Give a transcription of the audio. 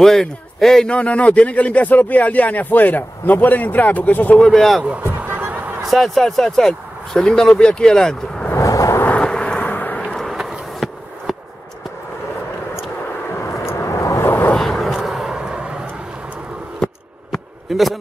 Bueno, ey, no, no, no, tienen que limpiarse los pies, Aldiani, afuera. No pueden entrar porque eso se vuelve agua. Sal, sal, sal, sal. Se limpian los pies aquí adelante. Límpiense.